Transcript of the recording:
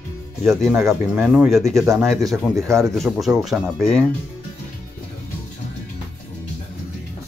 Γιατί είναι αγαπημένο, γιατί και τα 90s έχουν τη χάρη τους, όπως έχω ξαναπεί.